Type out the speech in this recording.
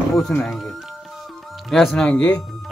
वो सुनाएंगे, क्या सुनाएंगे?